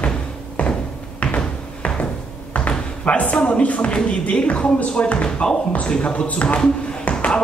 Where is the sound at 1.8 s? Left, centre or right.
Left.